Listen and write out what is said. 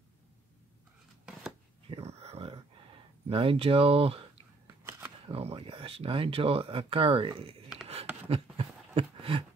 Nigel, oh my gosh, Nigel Akari.